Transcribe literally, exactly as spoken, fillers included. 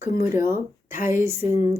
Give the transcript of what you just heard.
그 무렵 다윗은.